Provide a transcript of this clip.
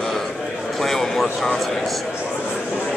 Playing with more confidence.